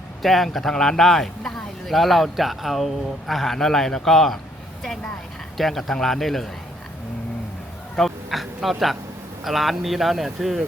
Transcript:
แจ้งกับทางร้านได้ ได้เลย แล้วเราจะเอาอาหารอะไรแล้วก็ แจ้งได้ค่ะ แจ้งกับทางร้านได้เลย ใช่ค่ะ ก็อ่ะนอกจากร้านนี้แล้วเนี่ยชื่อ